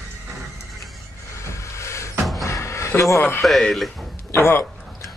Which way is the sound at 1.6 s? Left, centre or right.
Left.